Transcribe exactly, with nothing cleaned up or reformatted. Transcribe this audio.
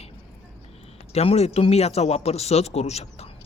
त्यामुळे तुम्ही याचा वापर सहज करू शकता.